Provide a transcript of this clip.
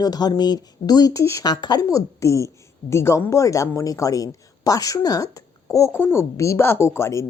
ধর্মের দুইটি শাখার মধ্যে দিগম্বররা মনে করেন পার্শ্বনাথ কখনো বিবাহ করেন।